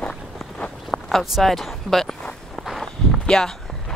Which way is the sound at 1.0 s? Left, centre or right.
Centre.